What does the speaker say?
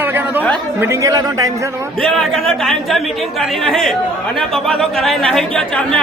Meeting કેટલા time છે તમારો? 2 વાગ્યાનો ટાઈમ છે, મીટિંગ કરી નહીં અને બબાલો કરાઈ નહીં ગયા. ચાર.